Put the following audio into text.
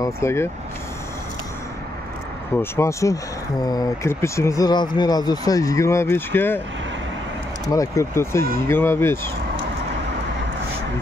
Sizlarga. Xo'sh, mana shu kirpichimizni razmeri, aziz do'stlar, 25 ga, mana ko'rib tursa, 25.